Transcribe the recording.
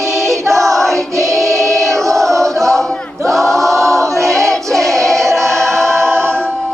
Дойди, лудо, до вечера.